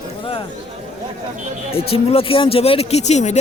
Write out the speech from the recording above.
এই চিমগুলো কে আনছে ভাই? এটা কি চিম এটা?